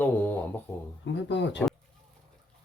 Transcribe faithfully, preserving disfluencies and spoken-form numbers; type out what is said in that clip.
안 바꿔. 한번 해봐.